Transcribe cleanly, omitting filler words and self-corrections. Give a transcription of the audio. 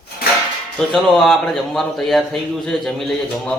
તો ચલો, આપણે જમવાનું તૈયાર થઈ ગયું છે, જમી લઈએ. જમવા.